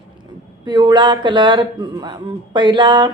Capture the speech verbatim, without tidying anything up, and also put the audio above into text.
पिवळा कलर पहिला.